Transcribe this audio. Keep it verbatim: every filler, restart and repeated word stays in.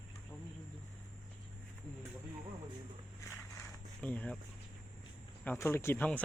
นี่ครับ เอาธุรกิจห้อง